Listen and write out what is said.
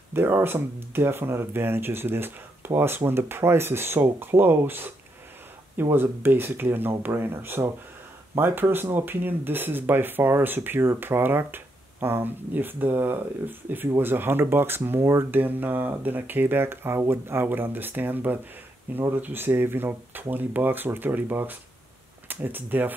There are some definite advantages to this. Plus, when the price is so close, it was basically a no-brainer. So my personal opinion, this is by far a superior product. If it was $100 more than a Kebak, I would understand. But in order to save, you know, $20 or $30, it's